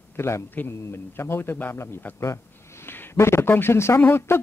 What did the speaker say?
Tức là khi mình sám hối tới 35 vị Phật đó. Bây giờ con xin sám hối tất.